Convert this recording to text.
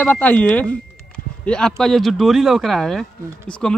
बताइए, ये आपका ये जो डोरी लौक रहा है, इसको हम।